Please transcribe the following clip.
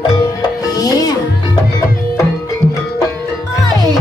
Iya.